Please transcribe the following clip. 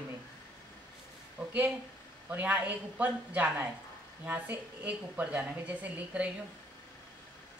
में, ओके। और यहाँ एक ऊपर जाना है, यहाँ से एक ऊपर जाना है। मैं जैसे लिख रही हूँ।